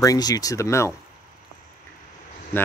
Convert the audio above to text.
Brings you to the mill. Now,